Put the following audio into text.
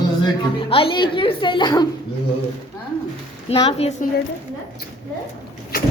Aleyküm selam. Ne yapıyorsun dedi?